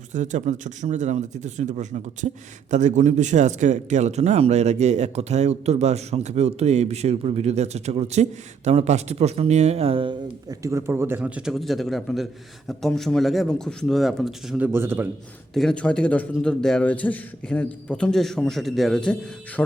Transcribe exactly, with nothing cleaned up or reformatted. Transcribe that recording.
উপস্থিত হচ্ছে আপনাদের ছোটো সময় যারা আমাদের তৃতীয় শ্রেণীতে পড়াশোনা করছে তাদের গণিত বিষয়ে আজকে একটি আলোচনা। আমরা এর আগে এক কথায় উত্তর বা সংক্ষেপে উত্তর এই বিষয়ের উপর ভিডিও দেওয়ার চেষ্টা করছি। তো আমরা পাঁচটি প্রশ্ন নিয়ে একটি করে পর্ব দেখানোর চেষ্টা করছি, যাতে করে আপনাদের কম সময় লাগে এবং খুব সুন্দরভাবে আপনাদের ছোটো সময় বোঝাতে পারেন। তো এখানে ছয় থেকে দশ পর্যন্ত দেওয়া রয়েছে। এখানে প্রথম যে সমস্যাটি দেওয়া রয়েছে।